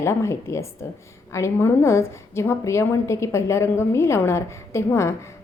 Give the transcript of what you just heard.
माहिती असतं. आणि म्हणूनच जेव्हा प्रिया म्हणते की पहिला रंग मी लावणार, तेव्हा.